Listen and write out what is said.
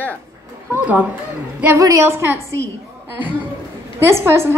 Hold on. Everybody else can't see. This person.